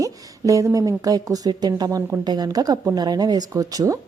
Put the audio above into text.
లేదు మేము ఇంకా ఎక్కువ స్వీట్ తింటాం అనుకుంటే కనుక కప్పున్నరైనా వేసుకోవచ్చు.